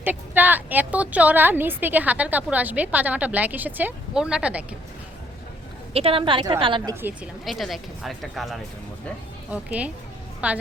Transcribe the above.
প্রত্যেকটা এত চড়া, নিচ থেকে হাতার কাপড় আসবে। পাজামাটা ব্ল্যাক এসেছে, ওড়নাটা দেখেন। এটার আমরা আরেকটা কালার দেখিয়েছিলাম, এটা দেখেন। আরেকটা কালার এটার মধ্যে। ওকে।